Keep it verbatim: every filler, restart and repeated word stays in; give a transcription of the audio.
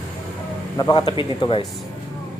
Napakatipid nito, guys.